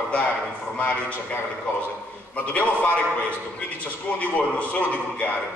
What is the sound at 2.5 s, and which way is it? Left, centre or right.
Speech, left.